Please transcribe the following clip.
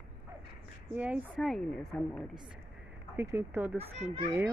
E é isso aí, meus amores. Fiquem todos com Deus.